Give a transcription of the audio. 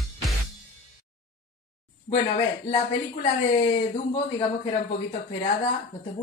Bueno, a ver, la película de Dumbo, digamos que era un poquito esperada. No te